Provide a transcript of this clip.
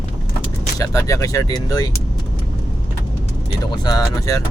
Shout out dyan kay Sir Tindoy. Dito ko sa ano, sir,